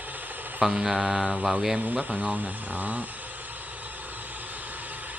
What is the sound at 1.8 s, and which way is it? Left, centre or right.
Speech, right.